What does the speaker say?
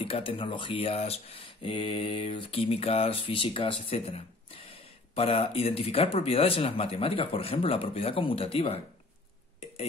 Tecnologías, químicas, físicas, etc. Para identificar propiedades en las matemáticas, por ejemplo, la propiedad conmutativa.